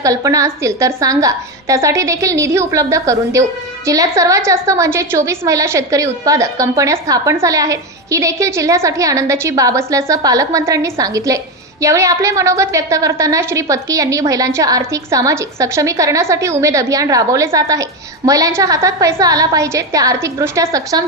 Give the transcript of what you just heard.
कल्पना असतील तर सांगा, त्यासाठी देखील निधी उपलब्ध करून देऊ. जिल्ह्यात सर्वात जास्त म्हणजे 24 महिला शेतकरी उत्पादक कंपन्या स्थापन झाल्या आहेत. ही देखील जिल्ह्यासाठी आनंदाची बाब असल्याचं पालकमंत्र्यांनी सांगितले. यावेळी आपले मनोगत व्यक्त करताना श्री पत्की यांनी महिलांच्या आर्थिक, सामाजिक सक्षमीकरणासाठी उमेद अभियान राबवले जात आहे. महिलांच्या हातात पैसा आला पाहिजे, त्या आर्थिकदृष्ट्या सक्षम.